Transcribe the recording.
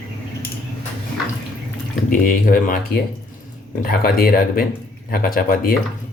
দিয়ে এইভাবে মাখিয়ে ঢাকা দিয়ে রাখবেন, ঢাকা চাপা দিয়ে।